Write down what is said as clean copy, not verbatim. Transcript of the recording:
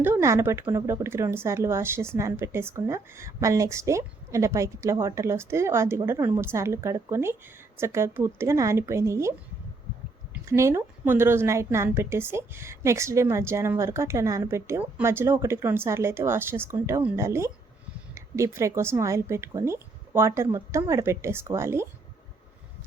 నానబెట్టుకున్నప్పుడు ఒకటికి 2 సార్లు వాష్ చేసి నానబెట్టేసుకున్నా. మళ్ళీ నెక్స్ట్ డే ఇలా పైకి ఇట్లా వాటర్లో వస్తే అది కూడా 2-3 సార్లు కడుక్కొని చక్కగా పూర్తిగా నానిపోయినాయి. నేను ముందు రోజు నైట్ నానబెట్టేసి నెక్స్ట్ డే మధ్యాహ్నం వరకు అట్లా నానబెట్టి మధ్యలో 1కి 2 సార్లు అయితే వాష్ చేసుకుంటూ ఉండాలి. డీప్ ఫ్రై కోసం ఆయిల్ పెట్టుకొని వాటర్ మొత్తం వడపెట్టేసుకోవాలి.